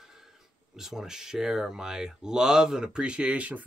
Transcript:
I just want to share my love and appreciation for